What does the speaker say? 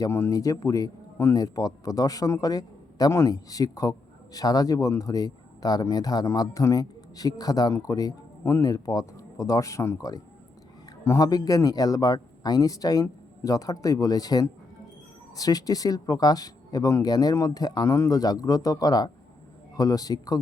যেমন নিজে পুড়ে অন্যের পথ প্রদর্শন করে, তেমনই শিক্ষক সারা জীবন ধরে তার মেধার মাধ্যমে শিক্ষাদান করে অন্যের পথ প্রদর্শন করে। মহাবিজ্ঞানী অ্যালবার্ট আইনস্টাইন যথার্থই বলেছেন, সৃষ্টিশীল প্রকাশ এবং জ্ঞানের মধ্যে আনন্দ জাগ্রত করা হলো শিক্ষক।